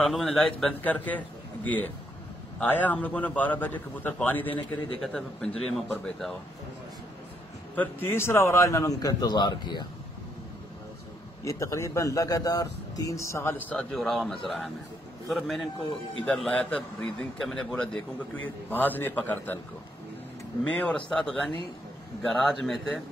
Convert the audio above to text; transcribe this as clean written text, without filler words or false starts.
हम लोगों ने लाइट बंद करके गए। आया हम लोगों ने 12 बजे कबूतर पानी देने के लिए, देखा था पिंजरे में ऊपर बैठा हुआ। फिर तीसरा और आज मैंने उनका इंतजार किया। ये तकरीबन लगातार 3 साल उस्ताद जी उड़ा हुआ मजरा में। फिर मैंने इनको इधर लाया था ब्रीदिंग का, मैंने बोला देखूंगा क्यों ये बाज नहीं पकड़ता इनको। मैं और उस्ताद गनी गराज में थे।